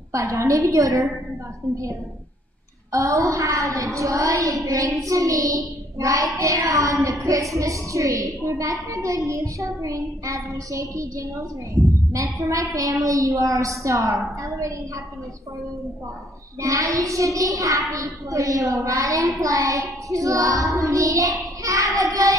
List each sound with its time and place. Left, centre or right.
0.1 s a child's voice: right
16.6 s a child's voice: right